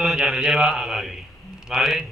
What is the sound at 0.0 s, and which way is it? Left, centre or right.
A man's voice, centre.